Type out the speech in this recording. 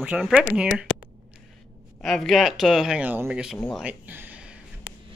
Time prepping here. I've got, hang on, let me get some light.